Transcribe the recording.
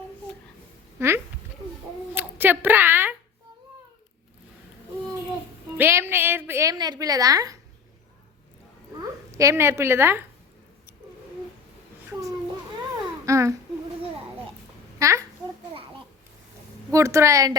చెప్పురా. ఏం నేర్పిలేదా? ఏం నేర్పిలేదా? ఆ? గుర్తురాయంట.